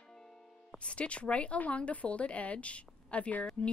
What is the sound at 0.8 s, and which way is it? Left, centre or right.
A woman's voice, left.